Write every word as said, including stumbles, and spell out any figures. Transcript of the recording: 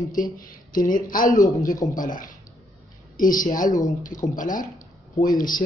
Tener algo con que comparar. Ese algo con que comparar puede ser.